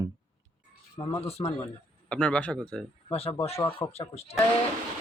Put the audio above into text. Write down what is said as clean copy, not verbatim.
মোহাম্মদ উসমান গনি। আপনার বাসা কোথায়? বাসা বসোয়া, খোকসা, কুষ্টিয়া।